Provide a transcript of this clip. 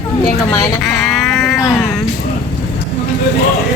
แกงหน่อไม้นะคะ อ่า